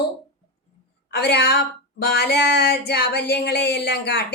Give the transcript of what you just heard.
അവരാ ബാലചാബല്യങ്ങളെ എല്ലാം കാട്ടി.